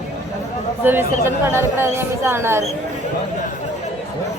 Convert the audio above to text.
जो विसर्जन करणार इकडे आणि आम्ही जाणार.